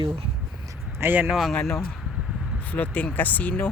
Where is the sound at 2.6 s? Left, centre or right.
Left.